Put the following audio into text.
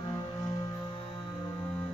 (no speech)